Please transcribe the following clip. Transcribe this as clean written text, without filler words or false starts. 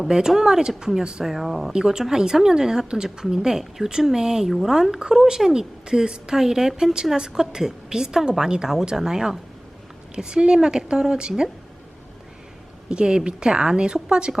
메종마리 제품이었어요. 이거 좀 한 2, 3년 전에 샀던 제품인데 요즘에 이런 크로셰 니트 스타일의 팬츠나 스커트 비슷한 거 많이 나오잖아요. 이렇게 슬림하게 떨어지는? 이게 밑에 안에 속바지가